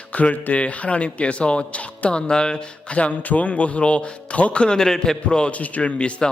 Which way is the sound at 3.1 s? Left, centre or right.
Left.